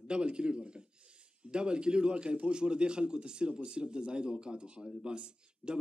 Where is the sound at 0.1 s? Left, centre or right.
Right.